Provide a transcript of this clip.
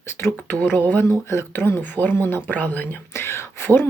Структуровану електронну форму направлення. Форму.